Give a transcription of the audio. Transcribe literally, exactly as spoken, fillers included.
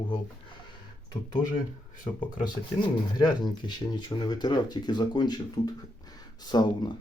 Угол. Тут тоже все по красоті. Ну, він грязненький, ще нічого не витирав, тільки закончив. Тут сауна.